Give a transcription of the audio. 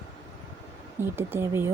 நீட்டு தேவையோ.